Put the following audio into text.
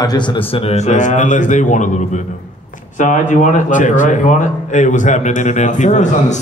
Just in the center, unless they want a little bit. Side, you want it? Left or right, you want it? Hey, what's happening, internet people? Pharaoh's on the